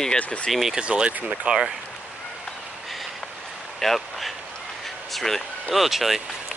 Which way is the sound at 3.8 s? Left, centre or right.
Centre.